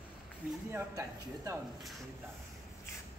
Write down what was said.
你一定要感觉到你可以打。